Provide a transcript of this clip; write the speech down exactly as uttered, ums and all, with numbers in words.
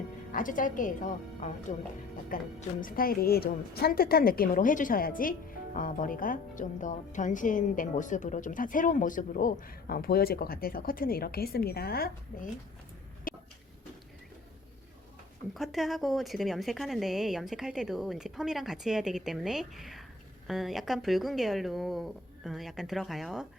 아주 짧게 해서 어, 좀 약간 좀 스타일이 좀 산뜻한 느낌으로 해주셔야지 어, 머리가 좀 더 변신된 모습으로 좀 사- 새로운 모습으로 어, 보여질 것 같아서 커트는 이렇게 했습니다. 네. 음, 커트하고 지금 염색하는데 염색할 때도 이제 펌이랑 같이 해야 되기 때문에 어, 약간 붉은 계열로 어, 약간 들어가요.